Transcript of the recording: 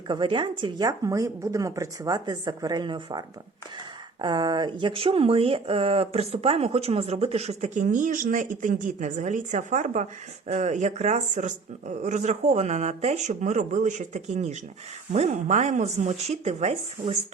Варіантів, як ми будемо працювати з акварельною фарбою. Якщо ми приступаємо, хочемо зробити щось таке ніжне і тендітне, взагалі ця фарба якраз розрахована на те, щоб ми робили щось таке ніжне. Ми маємо змочити весь листок.